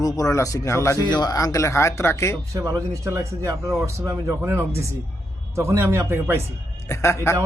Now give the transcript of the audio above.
উপরওয়ালা আছে, আল্লাহ যদি আঙ্কেলের হাত রাখে। সবচেয়ে ভালো জিনিসটা লাগছে যে আপনার হোয়াটসঅ্যাপে আমি যখনই নক দিছি তখনই আমি আপনাকে পাইছি। এটা।